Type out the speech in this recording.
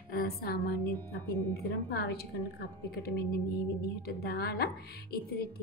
සාමාන්‍යයෙන් අපි නිතරම පාවිච්චි කරන කප් එකට මෙන්න මේ විදිහට දාලා ඉතිරි.